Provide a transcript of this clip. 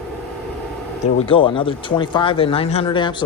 There we go, another 25 and 900 amps.